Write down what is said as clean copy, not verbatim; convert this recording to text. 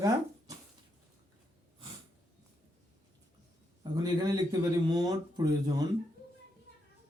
এখন এখানে লিখতে পারি মোট প্রয়োজন।